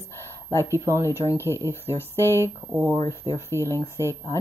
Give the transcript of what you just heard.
Like people only drink it if they're sick or if they're feeling sick.